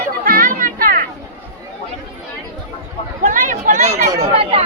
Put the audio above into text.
తాళమంట. Pullaiah.